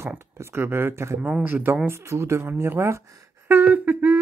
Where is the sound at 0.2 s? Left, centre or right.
Right.